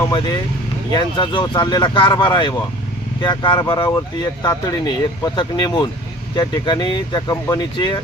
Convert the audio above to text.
मध्ये यांचा जो चाललेला कारभार आहे बुवा, त्या कारभारावरती एक तातडीने एक पथक नेमून त्या ठिकाणी त्या कंपनीचे.